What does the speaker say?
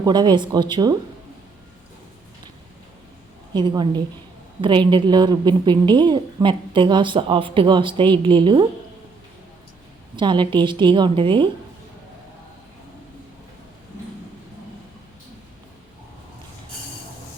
కూడా వేసుకోవచ్చు. ఇదిగోండి, గ్రైండర్లో రుబ్బిన పిండి మెత్తగా సాఫ్ట్గా వస్తాయి ఇడ్లీలు, చాలా టేస్టీగా ఉంటుంది.